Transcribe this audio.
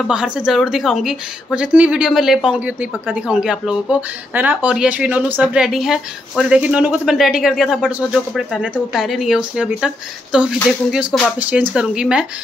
बाहर से ज़रूर दिखाऊंगी और जितनी वीडियो मैं ले पाऊंगी उतनी पक्का दिखाऊंगी आप लोगों को, है ना। और यशवी नोनू सब रेडी है। और देखिए नोनू को तो मैंने रेडी कर दिया था, बट उसको जो कपड़े पहने थे वो पहने नहीं है उसने अभी तक, तो अभी देखूंगी उसको वापस चेंज करूंगी मैं।